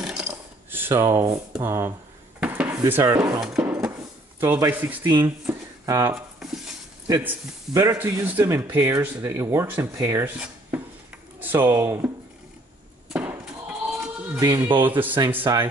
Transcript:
So these are 12 by 16. It's better to use them in pairs. It works in pairs. So being both the same size.